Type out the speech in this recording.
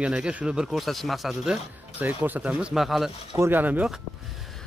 Ekan, shuni bir ko'rsatish maqsadida sizlarga ko'rsatamiz. Men hali ko'rganim yo'q.